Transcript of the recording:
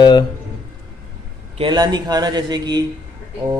केला नहीं खाना जैसे कि। और।